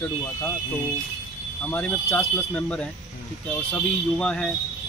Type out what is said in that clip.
हुआ था तो हमारे में 50+ मेंबर हैं, ठीक है, और सभी युवा हैं।